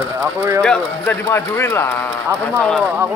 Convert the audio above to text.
Aku ya bisa dimajuin lah. Aku mau.